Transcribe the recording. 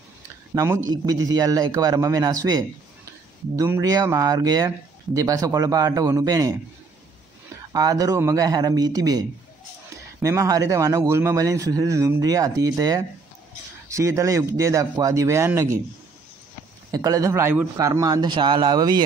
නමුත් ඉක්බිති සියල්ල එකවරම වෙනස් වේ. දුම්රිය මාර්ගය දෙපස කොළ පාට වනු පෙනේ. ආදර උමග ඇහැරඹී තිබේ. මෙම හරිත වන ගුල්ම වලින් සුසැදි දුම්රිය අතීතය සීතල යුගය දක්වා දිව යන්නකි. එකලද ප්ලයිවුඩ් කර්මාන්ත ශාලාව විය.